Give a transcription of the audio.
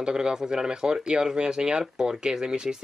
Creo que va a funcionar mejor y ahora os voy a enseñar por qué es de 1600.